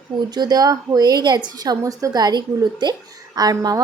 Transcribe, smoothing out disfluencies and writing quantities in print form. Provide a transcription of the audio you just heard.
পুজো দেওয়া হয়ে গেছে সমস্ত গাড়িগুলোতে। আর মামা।